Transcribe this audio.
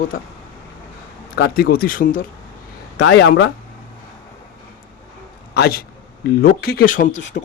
কার্তিক অতি সুন্দর। তাই আমরা আজ লক্ষ্মীকে সন্তুষ্ট।